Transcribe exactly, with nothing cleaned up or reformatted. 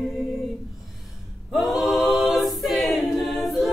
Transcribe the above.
Oh, sinners.